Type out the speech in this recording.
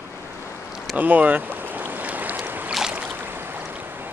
No more.